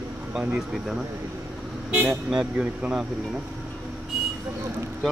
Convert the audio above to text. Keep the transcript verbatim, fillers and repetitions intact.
पंज दी स्पीड है ना, मैं मैं अग्गें निकलना फिर ना।